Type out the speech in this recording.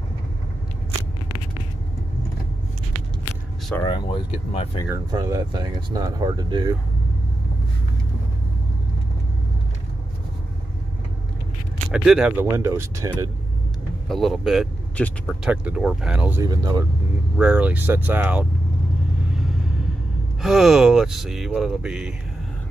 Sorry, I'm always getting my finger in front of that thing. It's not hard to do. I did have the windows tinted a little bit just to protect the door panels, even though it rarely sets out. Oh, let's see what it'll be.